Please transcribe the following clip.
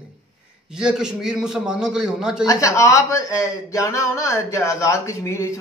ये कश्मीर मुसलमानों के लिए होना चाहिए। अच्छा, आप जाना हो ना आज़ाद कश्मीर इस।